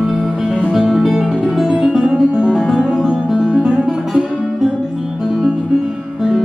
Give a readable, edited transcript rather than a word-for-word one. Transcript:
(no speech)